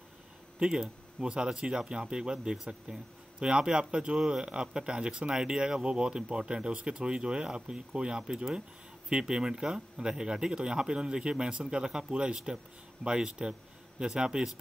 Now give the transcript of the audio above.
ठीक है, वो सारा चीज़ आप यहाँ पे एक बार देख सकते हैं। तो यहाँ पे आपका जो आपका ट्रांजैक्शन आईडी आएगा वो बहुत इंपॉर्टेंट है, उसके थ्रू ही जो है आपको यहाँ पे जो है फ़ी पेमेंट का रहेगा, ठीक है। तो यहाँ पे इन्होंने देखिए मेंशन कर रखा पूरा step by step, जैसे यहाँ पे।